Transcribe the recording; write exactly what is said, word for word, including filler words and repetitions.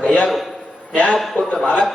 ಕೈಯಾಗ ಮ್ಯಾಗ ಕೂತ ಮಾಲಕ್.